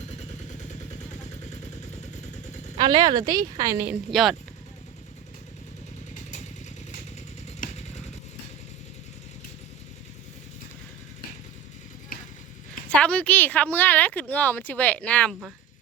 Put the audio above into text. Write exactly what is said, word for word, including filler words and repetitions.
เอาแล้วเหรอติให้นี่ยอด สาวมิวกี้ขับเมื่อแล้วขึ้นงอมันสิแวะน้ำ